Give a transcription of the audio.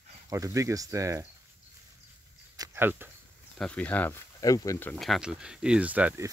or the biggest help that we have outwintering cattle is that if